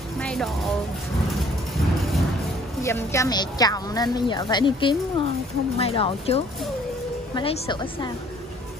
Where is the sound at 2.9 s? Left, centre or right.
Centre.